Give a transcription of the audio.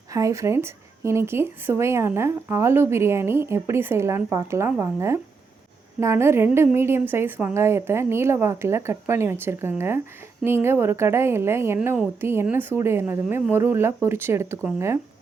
Hi friends, இன்றைக்கி சுவையான ஆலு பிரியாணி எப்படி செய்யலான்னு பார்க்கலாம் வாங்க. நான் 2 மீடியம் சைஸ் வெங்காயத்தை நீல வாக்கில் கட் பண்ணி வச்சுருக்கேங்க. நீங்கள் ஒரு கடாயில் எண்ணெய் ஊற்றி எண்ணெய் சூடு ஏறினதுமே மொருலாக பொரித்து எடுத்துக்கோங்க.